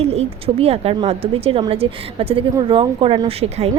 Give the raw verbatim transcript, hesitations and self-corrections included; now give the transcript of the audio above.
এই ছবি আঁকার মাধ্যমে যে আমরা যে বাচ্চাদেরকে এখন রং করানো শেখাই না।